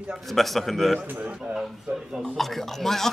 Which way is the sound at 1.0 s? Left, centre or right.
Right.